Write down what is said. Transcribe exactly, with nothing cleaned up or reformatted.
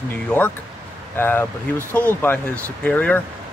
New York, uh, but he was told by his superior